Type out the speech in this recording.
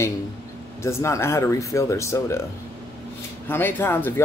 Does not know how to refill their soda. How many times have